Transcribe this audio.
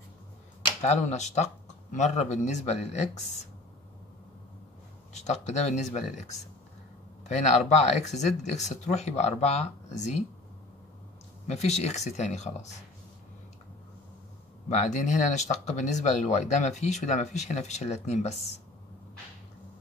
تعالوا نشتق مرة بالنسبة لل x، نشتق ده بالنسبة لل x، فهنا 4 x z، ال x تروح يبقى 4 z، مفيش x تاني خلاص. بعدين هنا نشتق بالنسبة لل y، ده مفيش وده مفيش، هنا مفيش إلا اتنين بس.